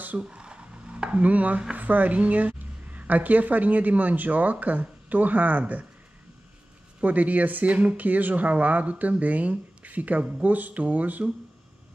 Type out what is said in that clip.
Numa farinha, aqui é farinha de mandioca torrada. Poderia ser no queijo ralado também, que fica gostoso.